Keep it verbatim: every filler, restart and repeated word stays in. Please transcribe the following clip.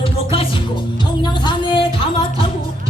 목하시고 홍량산에 가마 타고.